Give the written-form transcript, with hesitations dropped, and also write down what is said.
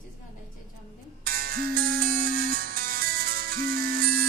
घालायचे याच्यामध्ये.